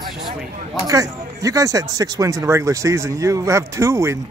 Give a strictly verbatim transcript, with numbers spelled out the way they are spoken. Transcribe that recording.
It's just sweet. Awesome. You guys, you guys had six wins in the regular season. You have two in